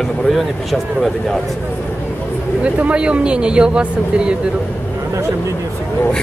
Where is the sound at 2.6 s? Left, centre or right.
Right.